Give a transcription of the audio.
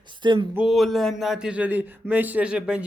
Z tym bólem, nawet jeżeli myślę, że będzie.